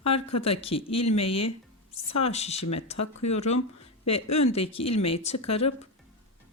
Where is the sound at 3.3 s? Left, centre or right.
Centre.